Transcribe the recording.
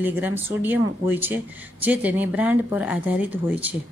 Milligram sodium હોય છે, જે તેની બ્રાન્ડ પર આધારિત હોય છે.